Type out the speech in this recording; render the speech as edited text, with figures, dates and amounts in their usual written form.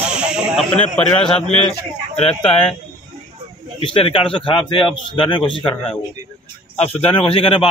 अपने परिवार के साथ में रहता है। पिछले रिकॉर्ड से खराब थे, अब सुधारने की कोशिश कर रहा है वो। अब सुधारने की कोशिश करने।